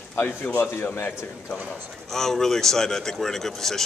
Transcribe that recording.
How do you feel about the MAC tournament coming up? I'm really excited. I think we're in a good position.